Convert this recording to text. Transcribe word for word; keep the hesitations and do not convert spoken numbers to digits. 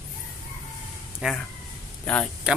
Nha. Rồi, cảm.